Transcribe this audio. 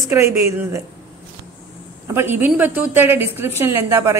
Describe ചെയ്യുന്നത്. അപ്പോൾ ഇബിൻ ബത്തൂത്തയുടെ ഡിസ്ക്രിപ്ഷനിൽ എന്താ പറയുന്നത്?